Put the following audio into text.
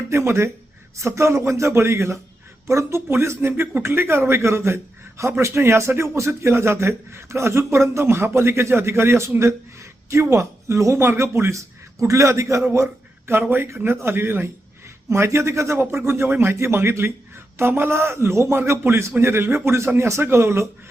घटनेमध्ये 17 लोकांचा बळी गेला, परंतु पोलीस नेमकी कुठली कारवाई करत आहेत हा प्रश्न यासाठी उपस्थित केला जात आहे, कारण अजूनपर्यंत महापालिकेचे अधिकारी असून देत किंवा लोहमार्ग पोलीस, कुठल्या अधिकारावर कारवाई करण्यात आलेली नाही. माहिती अधिकाराचा वापर करून जेव्हा माहिती मागितली तर आम्हाला लोहमार्ग पोलीस म्हणजे रेल्वे पोलिसांनी असं कळवलं.